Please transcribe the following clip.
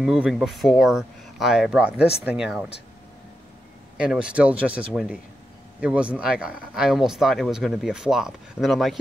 Moving before I brought this thing out, and it was still just as windy. It wasn't like I almost thought it was going to be a flop. And then I'm like,